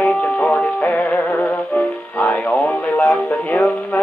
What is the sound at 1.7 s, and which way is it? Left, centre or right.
Music, left.